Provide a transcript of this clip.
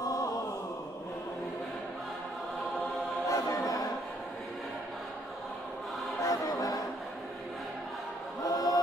Everywhere. Everywhere.